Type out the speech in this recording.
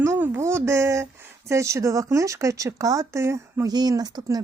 Ну, буде ця чудова книжка чекати моєї наступної.